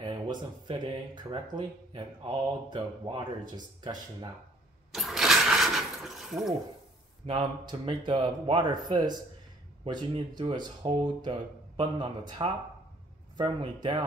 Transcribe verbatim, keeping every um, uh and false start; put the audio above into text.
And it wasn't fitting correctly, and all the water just gushing out. Ooh. Now to make the water fizz, what you need to do is hold the button on the top firmly down.